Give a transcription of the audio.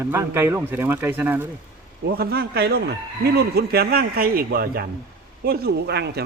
คันวางไก่ลงแสดงว่าไก่ชนะแล้วเด้ โอ้คันว่างไก่ลงน่ะมีรุ่นขุนแผนว่างไก่อีกบ่อาจารย์โอ้ยคืออุกอังแท้